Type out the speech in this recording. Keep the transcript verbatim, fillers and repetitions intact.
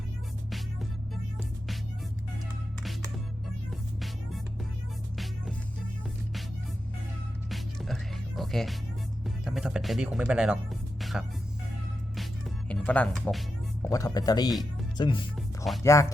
โอเค ถ้าไม่ถอดแบตเตอรี่คงไม่เป็นไรหรอกนะครับ เห็นฝรั่งบอกบอกว่าถอดแบตเตอรี่ ซึ่งถอดยาก